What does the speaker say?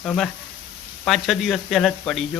અમે 5-6 દિવસ પહેલાં જ પડી જો.